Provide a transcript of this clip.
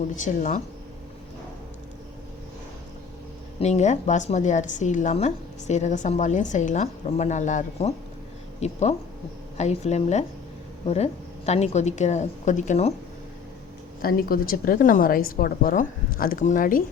முடிச்சிடலாம். நீங்கள் பாஸ்மதி அரிசி இல்லாமல் சீரக சம்பாலையும் செய்யலாம், ரொம்ப நல்லாயிருக்கும். இப்போது ஹை ஃப்ளேமில் ஒரு தண்ணி கொதிக்கணும். தண்ணி கொதித்த பிறகு நம்ம ரைஸ் போட போகிறோம். அதுக்கு முன்னாடி